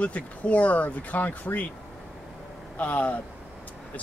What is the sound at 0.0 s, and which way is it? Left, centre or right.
Speech, left.